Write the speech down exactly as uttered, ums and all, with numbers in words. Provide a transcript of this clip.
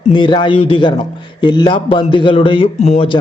നിരായുധീകരണം, എല്ലാ ബന്ദികളുടെയും മോചനം.